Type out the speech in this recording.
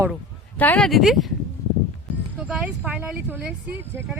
বড়, তাই না দিদি? তো গাইস ফাইনালি চলে এসেছি যেখানে।